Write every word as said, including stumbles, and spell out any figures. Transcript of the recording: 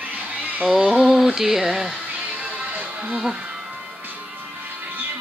Oh dear. Oh.